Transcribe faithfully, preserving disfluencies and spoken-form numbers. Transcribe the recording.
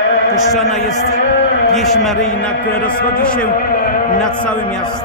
Puszczana jest pieśń maryjna, która rozchodzi się na całe miasto.